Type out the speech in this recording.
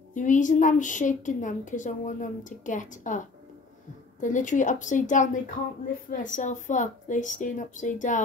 The reason I'm shaking them because I want them to get up. They're literally upside down. They can't lift themselves up. They staying upside down.